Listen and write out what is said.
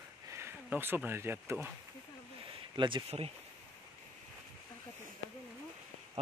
Nausob na di adto. La Jeffrey.